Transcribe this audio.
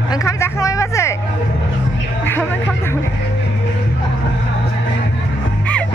ओंखाम जाखांबाय बाजै? ओंखाम जाखांबाय।